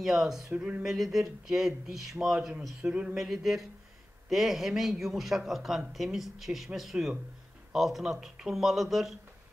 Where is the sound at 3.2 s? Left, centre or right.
Centre.